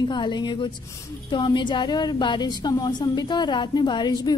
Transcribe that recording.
खा लेंगे कुछ। तो हम ये जा रहे हैं और बारिश का मौसम भी था और रात में बारिश भी।